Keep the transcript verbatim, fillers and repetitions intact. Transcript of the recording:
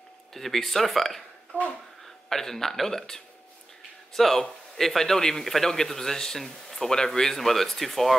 to be certified. Cool. I did not know that. So if I don't even, if I don't get the position for whatever reason, whether it's too far